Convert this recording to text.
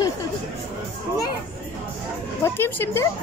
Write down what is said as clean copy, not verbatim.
Ne? Bakayım şimdi.